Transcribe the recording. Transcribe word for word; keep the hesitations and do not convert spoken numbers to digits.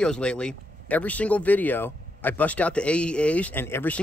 Lately, every single video, I bust out the A E As, and every single